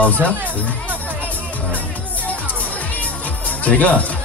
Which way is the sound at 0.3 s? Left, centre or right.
Left.